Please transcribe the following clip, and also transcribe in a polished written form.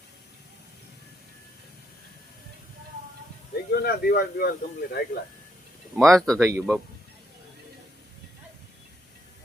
થઈ ગયું ને દિવાલ દિવાલ કમ્પ્લીટ હાઈકલા. મસ્ત થઈ ગયું બાપુ.